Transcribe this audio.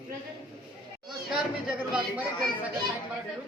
नमस्कार, मी जगन वाघमारे, जनसागर नाईक मराठी.